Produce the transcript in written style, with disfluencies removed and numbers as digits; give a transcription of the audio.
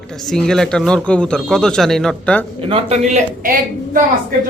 এটা সিঙ্গেল একটা নর কবুতর, কত চান এই নটটা? এই নটটা নিলে একদম আজকের।